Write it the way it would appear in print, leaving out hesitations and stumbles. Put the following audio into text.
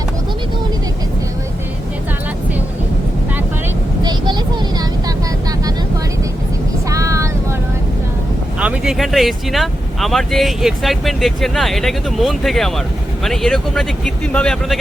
প্রথমেই তো উনি দেখেছে, ওই যে চালাচ্ছে উনি, তারপরে যেই বলেছে উনি না, আমি তাকানোর পরই দেখেছি বিশাল বড় একটা। আমি যে এখানটা এসেছি না, আমার যে এক্সাইটমেন্ট দেখছেন না, এটা কিন্তু মন থেকে আমার, মানে এরকম না যে কৃত্রিমভাবে আপনাদেরকে।